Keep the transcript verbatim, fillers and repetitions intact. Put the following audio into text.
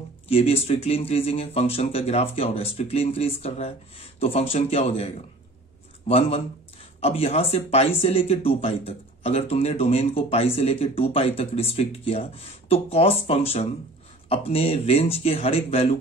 ये भी strictly increasing है, फंक्शन का ग्राफ क्या हो रहा है, स्ट्रिक्टली इंक्रीज कर रहा है, तो फंक्शन क्या हो जाएगा, वन वन। अब यहां से पाई से लेके टू पाई तक, अगर तुमने डोमेन को पाई से लेके टू पाई तक रिस्ट्रिक्ट किया तो कॉस फंक्शन अपने रेंज के हर एक वैल्यू।